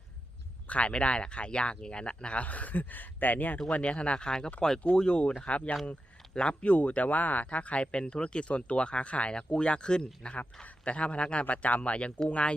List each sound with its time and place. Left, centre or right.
0.7 s speech: left
3.7 s speech: left